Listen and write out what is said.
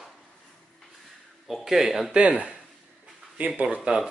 Okay, and then important.